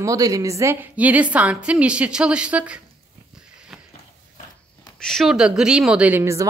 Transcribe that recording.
Modelimize 7 santim yeşil çalıştık. Şurada gri modelimiz var.